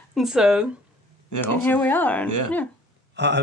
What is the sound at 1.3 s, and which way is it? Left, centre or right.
Speech, left.